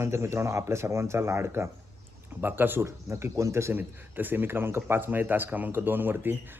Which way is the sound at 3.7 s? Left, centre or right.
Right.